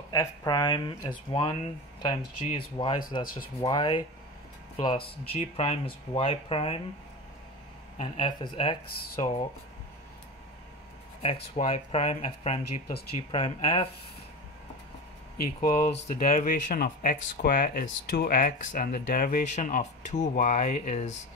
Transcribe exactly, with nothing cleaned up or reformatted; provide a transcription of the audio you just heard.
F prime is one times g is y, so that's just y, plus g prime is y prime, and f is x, so xy prime f prime g plus g prime f equals the derivation of x squared is two x and the derivation of two y is